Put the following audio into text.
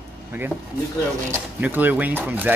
Again? Nuclear Wings. Nuclear Wings from